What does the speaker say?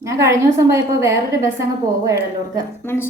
ഞാൻ കഴിഞ്ഞ ദിവസം പോയപ്പോൾ വേറൊരു ബസ് അങ്ങ് പോകും ഏഴല്ലൂർക്ക്.